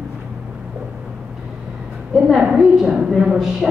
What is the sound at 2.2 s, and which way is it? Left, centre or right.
A woman's voice, centre.